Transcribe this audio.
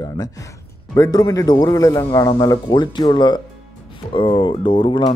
ആണ്. ബെഡ്റൂമിന്റെ ഡോറുകളെല്ലാം കാണാൻ നല്ല ക്വാളിറ്റിയുള്ള ഡോറുകളാണ്.